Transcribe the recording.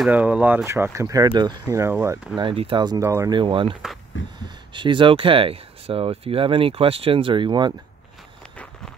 Though a lot of truck compared to, you know what, $90,000 new one. She's okay. So if you have any questions or you want